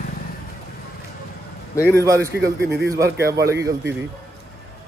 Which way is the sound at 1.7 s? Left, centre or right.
Centre.